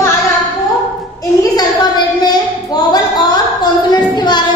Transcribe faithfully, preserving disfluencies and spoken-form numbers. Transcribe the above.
आज आपको English alphabet में वॉवल और कॉन्सोनेंट्स के बारे।